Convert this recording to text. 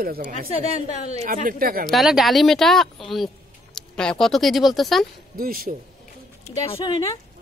আচ্ছা দেন তাহলে। আপনার টাকা। তাহলে ডালিম এটা কত কেজি বলতেছেন? 200। 150 হয় না?